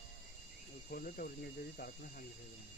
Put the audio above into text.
ꯐꯣꯟꯗ ꯇꯧꯔꯤꯉꯩꯗꯗꯤ ꯇꯥꯔꯛꯄꯅ ꯍꯥꯟꯈ꯭ꯔꯦꯗꯅ꯫